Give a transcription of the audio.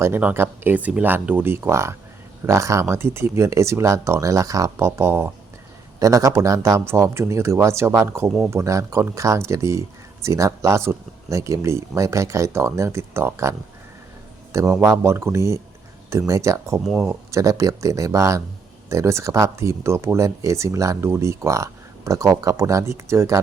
ไปแน่นอนครับเอซีมิลานดูดีกว่า ราคามาที่ทีมเยือนเอซีมิลานต่อในราคาปอปอ แน่นอนครับผลงานตามฟอร์มช่วงนี้ก็ถือว่าเจ้าบ้านโคโมผลงานค่อนข้างจะดี4นัดล่าสุดในเกมลีกไม่แพ้ใครต่อเนื่องติดต่อกัน แต่มองว่าบอลคู่นี้ ถึงแม้จะโคโมจะได้เปรียบเตะในบ้าน แต่ด้วยศักยภาพทีมตัวผู้เล่นเอซีมิลานดูดีกว่า ประกอบกับผลงานที่เจอกัน